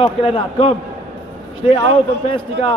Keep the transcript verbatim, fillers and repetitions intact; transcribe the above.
Noch, Lennart, komm. Steh auf und festiger.